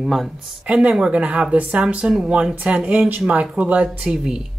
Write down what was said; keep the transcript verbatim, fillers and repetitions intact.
Months. And then we're gonna have the Samsung one ten inch micro L E D T V.